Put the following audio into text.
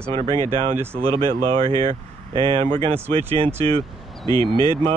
So I'm gonna bring it down just a little bit lower here, and we're gonna switch into the mid mode.